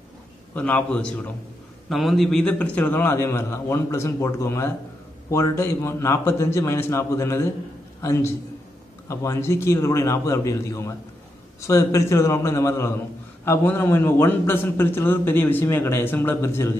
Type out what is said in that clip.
ஒரு 40 வச்சுக்கிட்டோம். நம்ம வந்து இப்போ இதை பிரித்து எழுதணும் அதே மாதிரி தான் 1 ப்ளஸ்ன்னு போட்டுக்கோங்க. போட்டுட்டு இப்போ 45 மைனஸ் 40 என்னது? 5. அப்போ 5 கீழே இருக்கக்கூடிய 40 அப்படி எழுதிக்கோங்க. ஸோ இதை பிரித்து எழுதணும் அப்படின்னா இந்த மாதிரி தான் எழுதணும். அப்போ வந்து நம்ம 1 ப்ளஸ்ன்னு பிரித்து எழுதுறது பெரிய விஷயமே கிடையாது, சிம்பிளாக பிரித்து எழுதி.